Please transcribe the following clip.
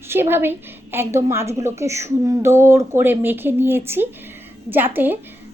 সেভাবেই একদম মাছগুলোকে সুন্দর করে মেখে নিয়েছি, যাতে।